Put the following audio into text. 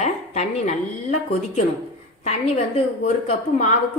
தண்ணி நல்லா கொதிக்கணும். தண்ணி வந்து ஒரு கப்பு மாவுக்கு.